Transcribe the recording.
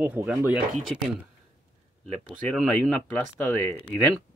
Jugando ya aquí, chequen. Le pusieron ahí una plasta de... Y ven,